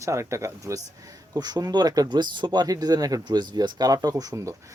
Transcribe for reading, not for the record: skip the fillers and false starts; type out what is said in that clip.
আরেকটা ড্রেস, খুব সুন্দর একটা dress, super hit ডিজাইনের একটা ড্রেস ভিউয়ার্স, কালারটাও খুব সুন্দর।